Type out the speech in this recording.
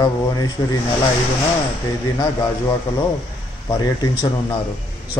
భువనేశ్వరి ఈ నెల 5న తేదీన గాజువాకలో పర్యటించనున్నారు. సో